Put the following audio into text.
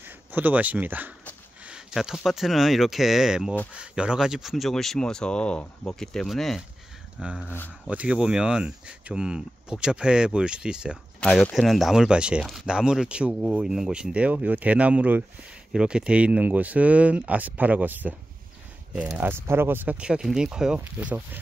포도밭입니다. 자, 텃밭은 이렇게 뭐 여러 가지 품종을 심어서 먹기 때문에 어떻게 보면 좀 복잡해 보일 수도 있어요. 아, 옆에는 나물밭이에요. 나무를 키우고 있는 곳인데요. 요 대나무로 이렇게 돼 있는 곳은 아스파라거스. 예, 아스파라거스가 키가 굉장히 커요. 그래서